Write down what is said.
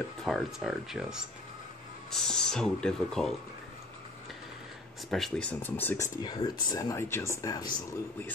Parts are just so difficult, especially since I'm 60 hertz and I just absolutely